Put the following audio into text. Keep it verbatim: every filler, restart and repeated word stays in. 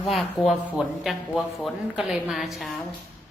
ว่ากลัวฝนจะกลัวฝนก็เลยมาเช้า